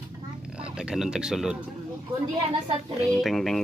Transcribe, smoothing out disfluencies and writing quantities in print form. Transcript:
Daghanon tagsulod. Kung diha na sa 3. Ting ting ting.